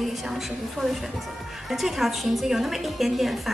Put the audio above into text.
李箱是不错的选择。这条裙子有那么一点点反。